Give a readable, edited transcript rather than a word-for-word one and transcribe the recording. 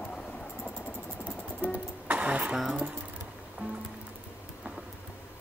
Left now.